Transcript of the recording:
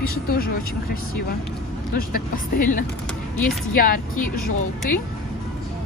Пишет тоже очень красиво. Тоже так пастельно. Есть яркий желтый.